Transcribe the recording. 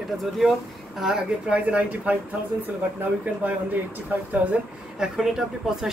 এটা যদিও আগে প্রাইস 95,000 ছিল, but now you can buy only 85,000। এখন এটা আপনি 85।